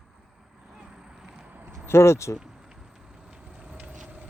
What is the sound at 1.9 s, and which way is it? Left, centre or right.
Speech, left.